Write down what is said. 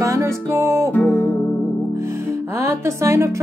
Banners go. At the sign of